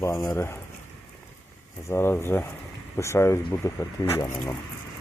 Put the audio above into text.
Банери. Зараз вже пишаюсь бути харків'янином.